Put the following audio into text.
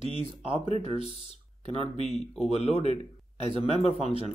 These operators cannot be overloaded as a member function.